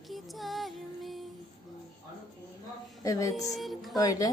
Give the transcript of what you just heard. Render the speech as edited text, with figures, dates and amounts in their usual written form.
Evet, böyle.